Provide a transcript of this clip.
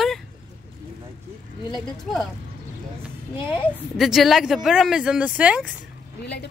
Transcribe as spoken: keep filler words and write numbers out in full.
You like the tour? Yes. Did you like the pyramids and the Sphinx? Do you like the